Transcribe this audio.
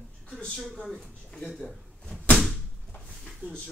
来る瞬間に入れて、来る瞬